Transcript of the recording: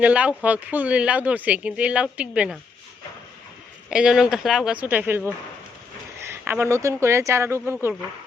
লাউ ফুল লাউ ধরছে, কিন্তু এই লাউ টিকবে না, এই জন্য লাউ গাছ উঠাই ফেলবো, আবার নতুন করে চারা রোপণ করব।